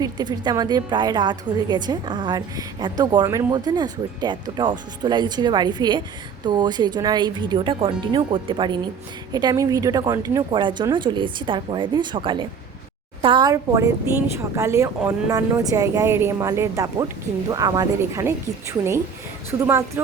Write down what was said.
ফিরতে ফিরতে আমাদের প্রায় রাত হয়ে গেছে, আর এত গরমের মধ্যে না শরীরটা এতটা অসুস্থ লাগছিল বাড়ি ফিরে, তো সেই জন্য আর এই ভিডিওটা কন্টিনিউ করতে পারিনি। এটা আমি ভিডিওটা কন্টিনিউ করার জন্য চলে এসেছি তারপরের দিন সকালে। তার পরের দিন সকালে অন্যান্য জায়গায় রেমালের দাপট, কিন্তু আমাদের এখানে কিচ্ছু নেই, শুধুমাত্র।